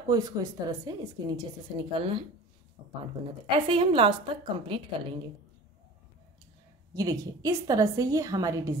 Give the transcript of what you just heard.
आपको इसको इस तरह से इसके नीचे से निकालना है और पार्ट बनाते हैं। ऐसे ही हम लास्ट तक कंप्लीट कर लेंगे। ये देखिए इस तरह से ये हमारी डिज़ाइन।